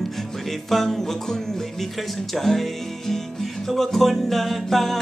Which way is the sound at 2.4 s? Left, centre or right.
Centre.